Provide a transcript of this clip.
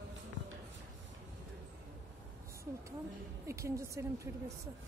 Sultan II. Selim Türbesi.